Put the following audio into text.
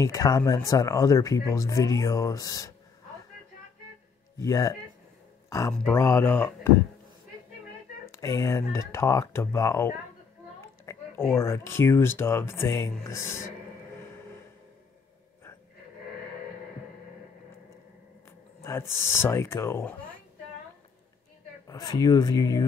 Comments on other people's videos, yet I'm brought up and talked about or accused of things. That's psycho. A few of you